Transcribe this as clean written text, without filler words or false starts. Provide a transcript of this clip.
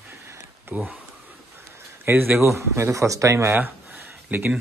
तो गाइस देखो, मैं तो फर्स्ट टाइम आया, लेकिन।